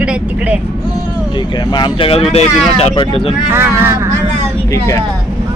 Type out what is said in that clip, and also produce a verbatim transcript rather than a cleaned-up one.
तिकडे तिकडे. ठीक आहे, मग आमच्या घरात उद्या येतील ना चार पाच डझन? हा हा हा. ठीक आहे.